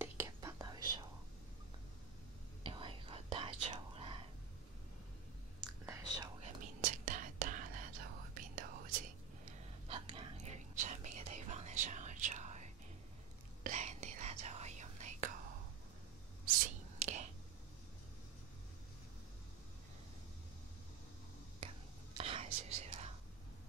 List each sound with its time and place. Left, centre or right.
0.0 s whispering: centre
2.6 s whispering: centre
5.7 s whispering: centre
6.8 s whispering: right
9.8 s whispering: centre
13.7 s whispering: right
17.0 s whispering: right
21.5 s whispering: centre